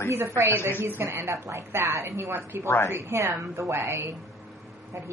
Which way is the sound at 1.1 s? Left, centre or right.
Right.